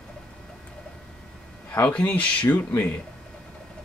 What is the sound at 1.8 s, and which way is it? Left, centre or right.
Speech, left.